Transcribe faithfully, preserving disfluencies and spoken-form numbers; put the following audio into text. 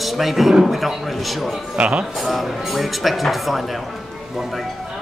Maybe, we're not really sure. Uh-huh. Um, we're expecting to find out one day.